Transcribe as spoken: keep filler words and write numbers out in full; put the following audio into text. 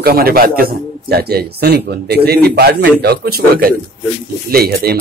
हमारे बात के साथ चाचा जी सुनी कौन देख ले डिपार्टमेंट और कुछ वो करी ले हदे।